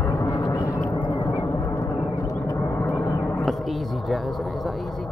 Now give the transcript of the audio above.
That's EasyJet, isn't it? Is that EasyJet?